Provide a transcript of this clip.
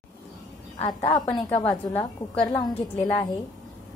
आता आपण एका बाजूला कुकर लावून घेतलेला आहे.